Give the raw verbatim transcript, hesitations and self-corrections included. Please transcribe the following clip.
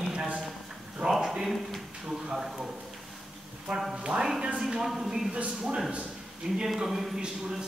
He has dropped in to Kharkov. But why does he want to meet the students, Indian community students?